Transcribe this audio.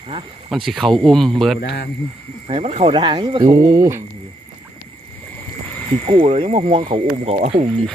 มันสิเขาอุ้มเบิด ให้มันเข้าด่างนี่มัน โอ้ เขาอุ้มสิกู้เลยยังมาห่วงเขาอุ้มเขาเอาอุ้มอีก